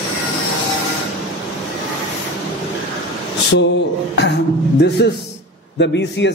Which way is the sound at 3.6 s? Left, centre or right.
Left.